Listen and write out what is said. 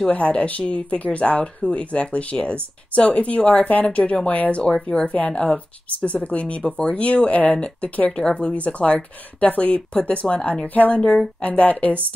To a head as she figures out who exactly she is. So if you are a fan of Jojo Moyes, or if you are a fan of specifically Me Before You and the character of Louisa Clark, definitely put this one on your calendar. And that is